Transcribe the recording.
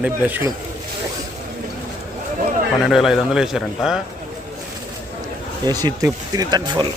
బ్రష్లు 12,500 వేసారంట. AC 334.